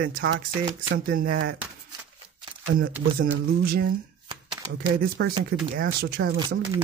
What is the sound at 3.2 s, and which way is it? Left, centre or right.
Speech, right.